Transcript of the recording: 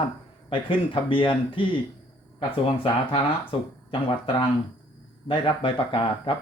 ไปขึ้นทะเบียนที่กระทรวงสาธารณสุขจังหวัดตรัง ได้รับใบประกาศรับ